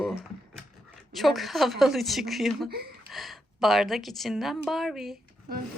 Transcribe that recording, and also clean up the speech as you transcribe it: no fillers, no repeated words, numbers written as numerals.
Çok havalı çıkıyor. Bardak içinden Barbie.